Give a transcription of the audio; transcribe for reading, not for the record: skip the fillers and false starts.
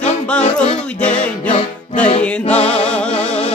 Skamba rudenio daina.